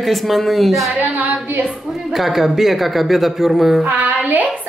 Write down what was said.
Că să mănânci. Da, Ariana abia spune, da. Cacabe, cacabe, dar pe urmă. Alex.